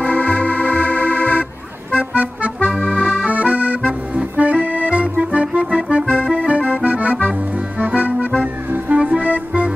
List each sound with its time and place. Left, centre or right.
0.0 s organ: left
2.1 s music: right
2.7 s accordion: centre
3.3 s accordion: right
5.2 s music: right
6.3 s accordion: right
8.9 s music: right